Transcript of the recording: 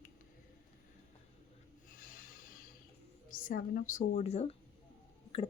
Seven of swords ఇక్కడ.